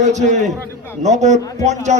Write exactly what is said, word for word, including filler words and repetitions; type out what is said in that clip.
রয়েছে নগদ পঞ্চাশ।